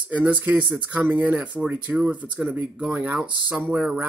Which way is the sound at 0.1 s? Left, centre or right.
Centre.